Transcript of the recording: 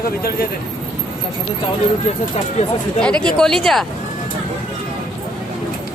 তার সাথে চাউলের রুটি আছে, চাপটি আছে। এটা কি কলিজা?